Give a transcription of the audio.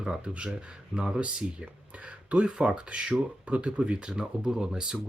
Грати вже на Росії. Той факт, що протиповітряна оборона сьогодні.